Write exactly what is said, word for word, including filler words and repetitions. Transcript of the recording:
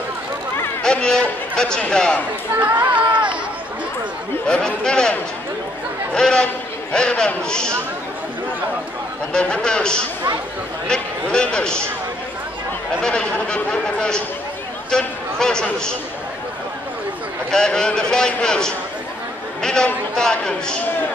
Daniel Betsinga. We hebben Nuland, Roland Hermans. Van de Woepers, Nick Leenders. En nog eentje van de Woepers, Tim Goossens. Dan krijgen we de Flying Birds, Milan Takens.